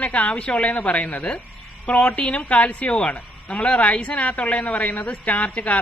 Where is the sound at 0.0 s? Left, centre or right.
Left.